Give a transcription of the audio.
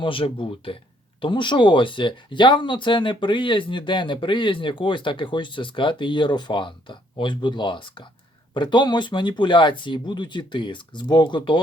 Може бути. Тому що ось, явно це неприязнь, іде неприязнь якогось, так і хочеться сказати, ієрофанта. Ось, будь ласка. Притом ось маніпуляції будуть і тиск з боку того.